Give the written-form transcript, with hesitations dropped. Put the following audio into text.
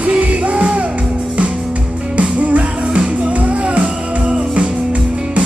Fever, rattle and bone.